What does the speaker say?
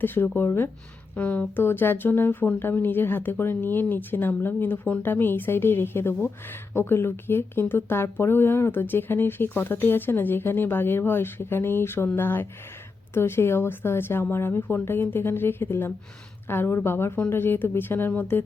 শুরু করবে। তো যার জন্য আমি ফোনটা আমি নিজের হাতে করে নিয়ে নিচে নামলাম, কিন্তু ফোনটা আমি এই সাইডেই রেখে দেবো ওকে লুকিয়ে। কিন্তু তারপরেও জানো তো, যেখানে সেই কথাতেই আছে না, যেখানে বাঘের ভয় সেখানেই সন্ধ্যা হয়, তো সেই অবস্থা হয়েছে আমার। আমি ফোনটা কিন্তু এখানে রেখে দিলাম, আর ওর বাবার ফোনটা যেহেতু বিছানার মধ্যে।